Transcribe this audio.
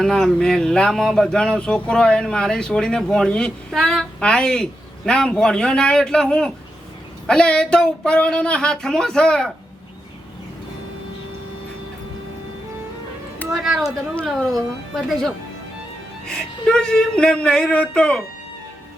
ના મેલામાં બધાનો છોકરો એને મારી છોડીને ભોણી તાણા. આઈ ના ભોણિયો ના એટલે હું, એટલે એ તો ઉપરવાળાના હાથમાં છે. રો ના રો, તમે હું લો રો બધે જો. ડોશી, એમને એમ નહીં રોતો.